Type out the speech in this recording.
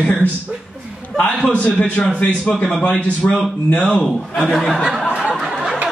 Shares. I posted a picture on Facebook and my buddy just wrote no underneath it.